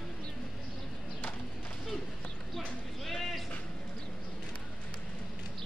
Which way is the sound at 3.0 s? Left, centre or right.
Centre.